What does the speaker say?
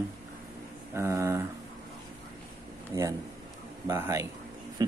Ayan, bahay.